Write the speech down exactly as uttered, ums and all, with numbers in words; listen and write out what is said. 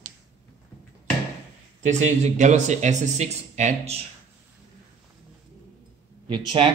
This is Galaxy S six Edge. You check.